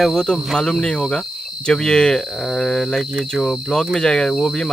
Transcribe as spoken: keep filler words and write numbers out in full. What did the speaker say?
वो तो मालूम नहीं होगा। जब ये लाइक ये जो ब्लॉग में जाएगा वो भी।